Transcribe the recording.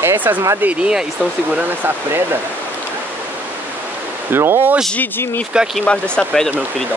Essas madeirinhas estão segurando essa pedra. Longe de mim ficar aqui embaixo dessa pedra, meu queridão.